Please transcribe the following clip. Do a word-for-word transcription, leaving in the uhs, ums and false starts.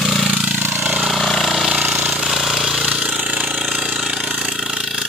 (no speech)